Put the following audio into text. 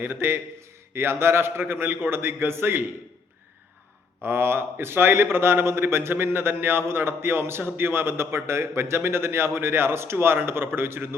നേരത്തെ ഈ അന്താരാഷ്ട്ര ക്രിമിനൽ കോടതി ഗസയിൽ ഇസ്രായേലി പ്രധാനമന്ത്രി ബെഞ്ചമിൻ നെതന്യാഹു നടത്തിയ വംശഹത്യയുമായി ബന്ധപ്പെട്ട് ബെഞ്ചമിൻ നെതന്യാഹുവിനെതിരെ അറസ്റ്റ് വാറണ്ട് പുറപ്പെടുവിച്ചിരുന്നു.